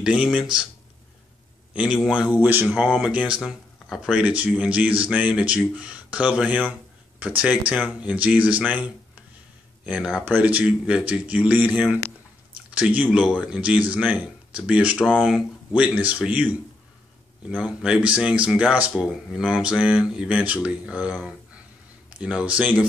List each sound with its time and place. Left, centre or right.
0.0 s speech: centre
1.7 s a man's voice: centre
3.4 s speech: centre
4.1 s speech: centre
20.3 s speech: centre